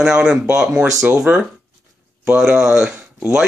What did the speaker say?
Went out and bought more silver, but